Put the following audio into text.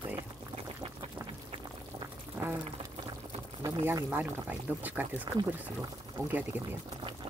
거예요. 아, 너무 양이 많은가 봐요. 넘칠 것 같아서 큰 그릇으로 옮겨야 되겠네요.